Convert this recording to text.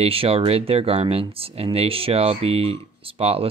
They shall rid their garments, and they shall be spotless.